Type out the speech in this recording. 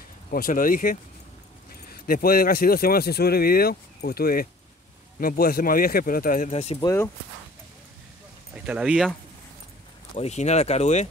Como ya lo dije. Después de casi 2 semanas sin subir el video, porque estuve, no pude hacer más viajes, pero esta vez sí puedo. Ahí está la vía original a Carhué.